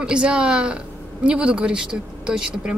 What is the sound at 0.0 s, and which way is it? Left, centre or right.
Speech, centre.